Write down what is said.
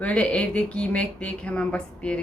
Böyle evde giymeklik, hemen basit bir yere.